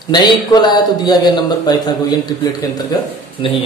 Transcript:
नहीं इक्वल आया तो दिया गया number Pythagorean triplet के अंतर्गत नहीं।